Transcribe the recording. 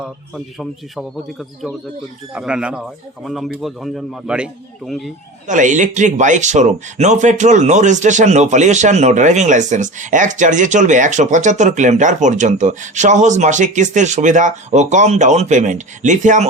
পঞ্চায়েত সমিতির সভাপতির কাছে যোগাযোগ করি যদি আপনার নাম? ব্যবস্থা হয়। আমার নাম বিভব রঞ্জন মাঝি। বাড়ি? Tongi. Electric bike showroom, no petrol, no registration, no pollution, no driving licence. এক চার্জে চলবে 175 কিলোমিটার পর্যন্ত। সহজ মাসিক কিস্তির সুবিধা ও কম down payment. Lithium.